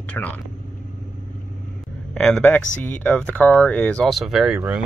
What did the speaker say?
Turn on. And the back seat of the car is also very roomy.